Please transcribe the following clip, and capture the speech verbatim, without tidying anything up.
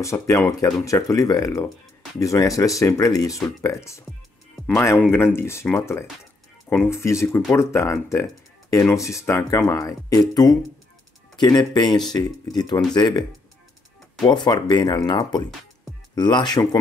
Sappiamo che ad un certo livello bisogna essere sempre lì sul pezzo, ma è un grandissimo atleta, con un fisico importante e non si stanca mai. E tu che ne pensi di Tuanzebe? Può far bene al Napoli? Lascia un commento.